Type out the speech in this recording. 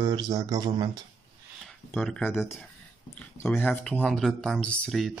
The government per credit. So we have 200 times 3.